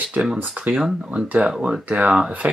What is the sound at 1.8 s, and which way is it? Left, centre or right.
Speech, right.